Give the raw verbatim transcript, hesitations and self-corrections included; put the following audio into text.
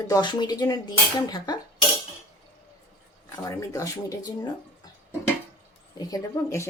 দশ মিনিটের জন্য দিয়েছিলাম ঢাকা, আবার আমি দশ মিনিটের জন্য রেখে দেবো গ্যাসে।